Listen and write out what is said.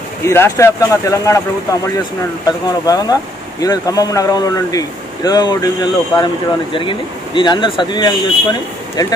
ఈ రాష్ట్ర వ్యాప్తంగా తెలంగాణ ప్రభుత్వం అమలు చేస్తున్న పథకంలో భాగంగా ఈరోజు ఖమ్మం నగరంలో నుండి 23 డివిజన్లో ప్రారంభించడం జరిగింది. దీన్ని అందరూ సద్వినియోగం చేసుకొని.